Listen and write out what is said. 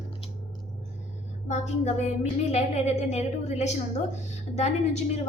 Walking away. మీ లైఫ్లో ఏదైతే negative relation ఉందో దాని నుంచి మీరు.